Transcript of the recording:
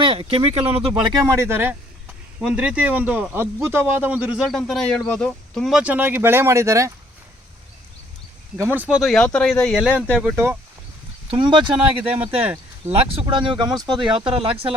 Chemical ಅನ್ನೋದು ಬಳಕೆ ಮಾಡಿದ್ದಾರೆ. ಒಂದು ರೀತಿ ಒಂದು ಅದ್ಭುತವಾದ ಒಂದು ರಿಸಲ್ಟ್ ಅಂತಲೇ ಹೇಳ್ಬೋದು. ತುಂಬ ಚೆನ್ನಾಗಿ ಬೆಳೆ ಮಾಡಿದ್ದಾರೆ. ಗಮನಿಸ್ಬೋದು ಯಾವ ಥರ ಇದೆ ಎಲೆ ಅಂತ ಹೇಳ್ಬಿಟ್ಟು, ತುಂಬ ಚೆನ್ನಾಗಿದೆ. ಮತ್ತು ಲಾಕ್ಸು ಕೂಡ ನೀವು ಗಮನಿಸ್ಬೋದು ಯಾವ ಥರ ಲಾಕ್ಸ್ ಎಲ್ಲ.